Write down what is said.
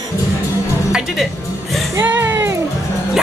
I did it! Yay!